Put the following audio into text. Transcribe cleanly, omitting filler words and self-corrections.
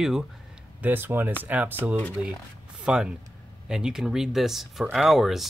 This one is absolutely fun, and you can read this for hours.